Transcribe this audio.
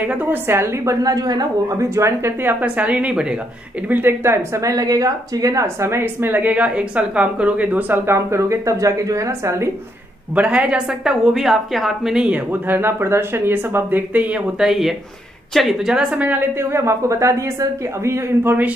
तो वो सैलरी बढ़ना जो है ना, वो अभी ज्वाइन करते ही आपका सैलरी नहीं बढ़ेगा, it will take time, समय लगेगा, ठीक है ना, समय इसमें लगेगा। 1 साल काम करोगे, 2 साल काम करोगे, तब जाके जो है ना सैलरी बढ़ाया जा सकता है, वो भी आपके हाथ में नहीं है। वो धरना प्रदर्शन ये सब आप देखते ही है, होता ही है। चलिए, तो ज्यादा समय ना लेते हुए हम आपको बता दिए सर कि अभी जो इन्फॉर्मेशन।